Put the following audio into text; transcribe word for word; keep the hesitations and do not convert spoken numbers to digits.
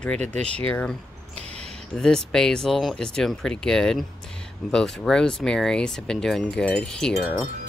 This year. This basil is doing pretty good. Both rosemaries have been doing good here.